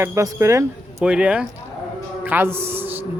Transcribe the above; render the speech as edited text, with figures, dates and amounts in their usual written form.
Advance করেন, কইরা কাজ।